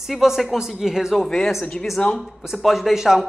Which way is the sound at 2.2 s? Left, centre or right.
Centre.